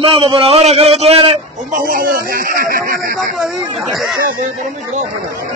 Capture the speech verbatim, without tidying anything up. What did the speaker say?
Vamos, por ahora, ¿qué es lo que tú eres? Un más jugador.